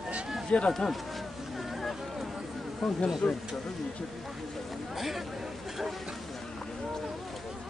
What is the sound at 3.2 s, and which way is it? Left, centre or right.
Speech, left.